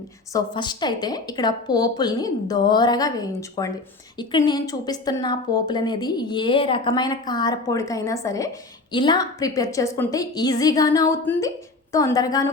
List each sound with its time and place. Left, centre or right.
0.3 s speech: centre